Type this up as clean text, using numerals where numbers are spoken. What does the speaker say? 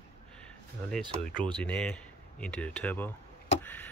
Outlet, so it draws in air into the turbo.